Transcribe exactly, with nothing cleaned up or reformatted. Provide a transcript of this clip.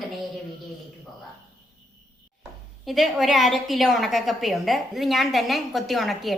നേരെ വീഡിയോയിലേക്ക് പോകാം. ഇത് ഒരു അര കിലോ ഉണക്കക്കപ്പയുണ്ട്. ഇത് ഞാൻ തന്നെ കൊത്തി ഉണക്കി.